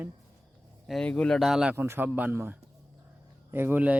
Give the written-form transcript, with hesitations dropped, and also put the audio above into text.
এইগুলো ডাল এখন সব বানমা, এগুলো।